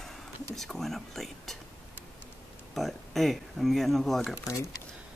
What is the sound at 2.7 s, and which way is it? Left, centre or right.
Speech, centre.